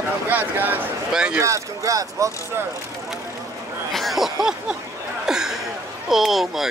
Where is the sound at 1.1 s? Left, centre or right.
Centre.